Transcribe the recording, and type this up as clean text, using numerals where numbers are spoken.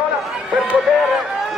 Per poter.